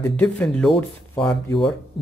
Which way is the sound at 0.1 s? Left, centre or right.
Centre.